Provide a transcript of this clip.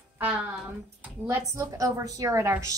Let's look over here at our